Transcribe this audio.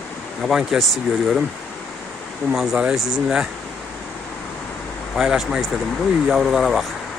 Yaban keçisi görüyorum. Bu manzarayı sizinle paylaşmak istedim. Bu yavrulara bak.